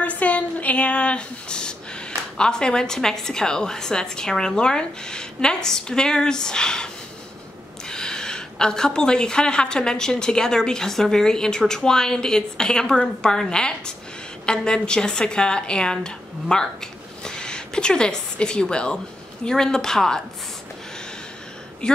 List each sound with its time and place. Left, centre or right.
0.0 s a sound: left
2.3 s a woman's voice: centre
7.9 s a woman's voice: centre
21.8 s speech: left